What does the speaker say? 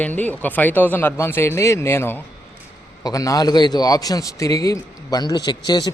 ఒక 5,000 అడ్వాన్స్ వేయండి. నేను ఒక 4-5 ఆప్షన్స్ తిరిగి బండ్లు చెక్ చేసి.